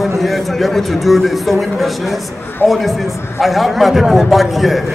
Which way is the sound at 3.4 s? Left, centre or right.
Centre.